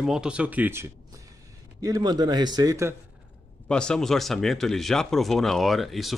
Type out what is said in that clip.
Monta o seu kit. E ele mandando a receita, passamos o orçamento, ele já aprovou na hora, isso.